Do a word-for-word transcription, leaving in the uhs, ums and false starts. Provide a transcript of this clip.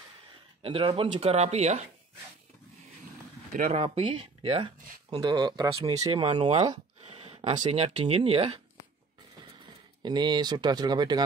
Interior pun juga rapi ya. Interior rapi ya. Untuk transmisi manual, A C-nya dingin ya. Ini sudah dilengkapi dengan